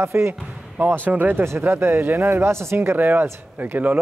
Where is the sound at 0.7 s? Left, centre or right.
Right.